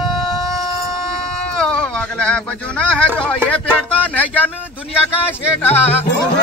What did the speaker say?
अगले बजुना है जो ये पेड़ता नहीं ज्ञान दुनिया का सेठा।